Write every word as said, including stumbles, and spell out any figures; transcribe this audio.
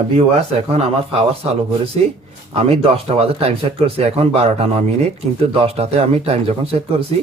Viewers, এখন আমার পাওয়ার চালু করেছি। আমি দশটা বাজে টাইম সেট করেছি, এখন বারোটা নয় মিনিট, কিন্তু দশটাতে আমি টাইম যখন সেট করেছি।